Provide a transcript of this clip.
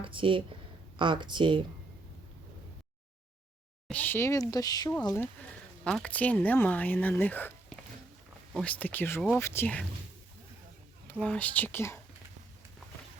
Акції, акції. Ще від дощу, але акції немає на них. Ось такі жовті плащики.